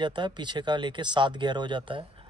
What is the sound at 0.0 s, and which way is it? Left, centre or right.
Speech, centre.